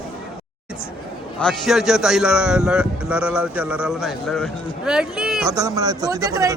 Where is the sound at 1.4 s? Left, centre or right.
Centre.